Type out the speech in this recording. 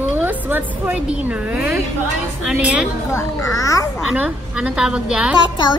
What's for dinner? Ano yan? Ano? Anong tawag dyan?